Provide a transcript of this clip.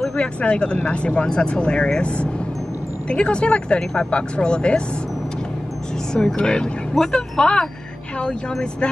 We accidentally got the massive ones, that's hilarious. I think it cost me like 35 bucks for all of this. This is so good. What the fuck? How yum is that?